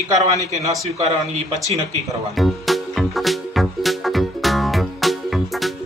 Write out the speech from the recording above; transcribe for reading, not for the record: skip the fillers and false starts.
સ્વીકારવાની કે ન સ્વીકારવાની એ પછી નક્કી કરવાની.